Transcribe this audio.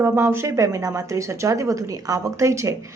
કરવામાં આવશે. 2 મહિનામાં 30,000થી વધુની આવક થઈ છે.